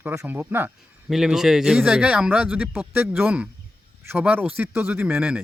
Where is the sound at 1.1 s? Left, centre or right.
Centre.